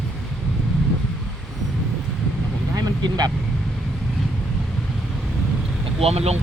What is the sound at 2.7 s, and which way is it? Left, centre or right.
Vehicle, right.